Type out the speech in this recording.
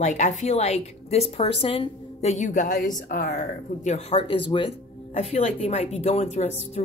Like, I feel like this person that you guys are, who their heart is with, I feel like they might be going through